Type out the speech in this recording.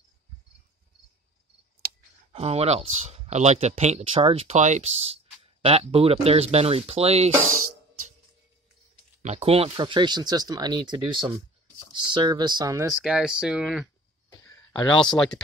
What else? I'd like to paint the charge pipes. That boot up there's been replaced. My coolant filtration system, I need to do some service on this guy soon. I'd also like to